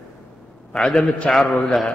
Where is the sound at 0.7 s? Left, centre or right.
Centre.